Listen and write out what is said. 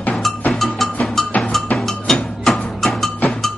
(no speech)